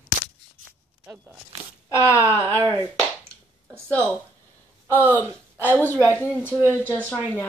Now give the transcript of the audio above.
Oh god. Alright. So, I was reacting to it just right now.